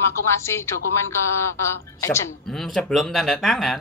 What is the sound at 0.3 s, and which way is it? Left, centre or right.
A woman's voice, left.